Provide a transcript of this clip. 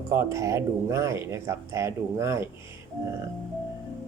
ก็แท้ดูง่ายนะครับแท้ดูง่าย